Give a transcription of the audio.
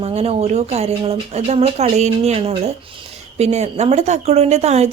അങ്ങനെ ഓരോ കാര്യങ്ങളും ഇത് നമ്മൾ കളി തന്നെയാണ് അവൾ. പിന്നെ നമ്മുടെ തക്കടുവിന്റെ താഴെ.